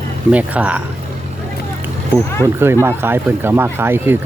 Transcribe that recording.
แม่ค้าผู้เพิ่นเคยมาขายเพิ่นก็มาขายคือ